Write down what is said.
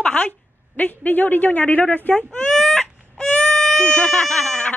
Bà ơi, đi vô nhà đi đâu rồi chơi.